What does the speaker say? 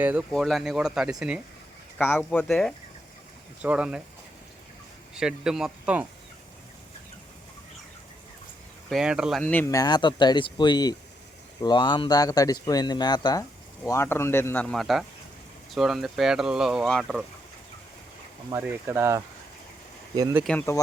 లేదు, కోళ్ళన్నీ కూడా తడిసినాయి. కాకపోతే చూడండి, షెడ్ మొత్తం పీటర్లు అన్నీ మేత తడిసిపోయి లోన్ దాకా తడిసిపోయింది మేత, వాటర్ ఉండేది అనమాట. చూడండి పీటర్లో వాటర్. మరి ఇక్కడ ఎందుకింత?